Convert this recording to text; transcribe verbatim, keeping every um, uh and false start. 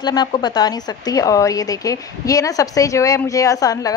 मतलब मैं आपको बता नहीं सकती। और ये देखिए, ये ना सबसे जो है मुझे आसान लगा।